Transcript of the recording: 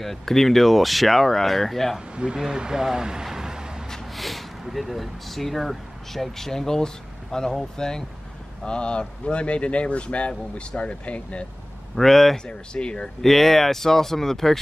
Could even do a little shower out here. Yeah, we did the cedar shake shingles on the whole thing. Really made the neighbors mad when we started painting it. Really? They were cedar. Yeah, I saw some of the pictures.